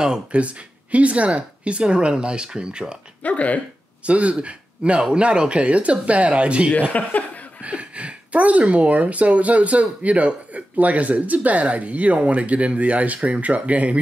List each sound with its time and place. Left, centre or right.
0.0 s speech: right
0.9 s speech: right
3.3 s speech: left
4.0 s speech: right
6.9 s speech: left
7.6 s speech: right